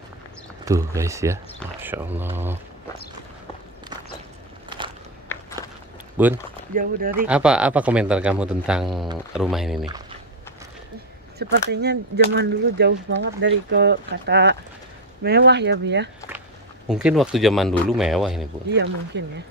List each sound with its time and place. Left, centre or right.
0.7 s a man's voice: centre
4.6 s biting: centre
5.3 s walk: centre
6.2 s a man's voice: centre
6.7 s speech: right
7.2 s a man's voice: centre
11.5 s speech: right
16.8 s a man's voice: centre
18.7 s speech: right